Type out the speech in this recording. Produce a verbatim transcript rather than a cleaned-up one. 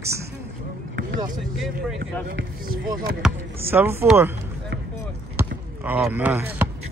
Seven four. Oh man.